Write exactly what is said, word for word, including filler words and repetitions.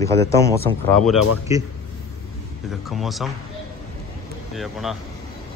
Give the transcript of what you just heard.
दिखा देता हूँ, मौसम ख़राब हो रहा है बाकी। ये देखो मौसम, ये अपना।